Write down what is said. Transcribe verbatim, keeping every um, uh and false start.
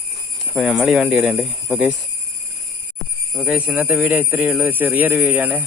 അപ്പോൾ നമ്മൾ ഈ വണ്ടി ഇവിടെ ഉണ്ട്. അപ്പോൾ ഗൈസ് അപ്പോൾ ഗൈസ് ഇന്നത്തെ വീഡിയോ ഇത്രയേ ഉള്ളൂ. ചെറിയൊരു വീഡിയോ ആണ്.